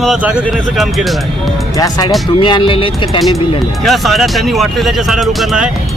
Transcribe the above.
जागा करण्याचं काम केलेलं आहे. त्या साड्या तुम्ही आणलेल्या आहेत की त्याने दिलेल्या आहेत? ह्या साड्या त्यांनी वाटलेल्या ज्या साड्या लोकांना आहे.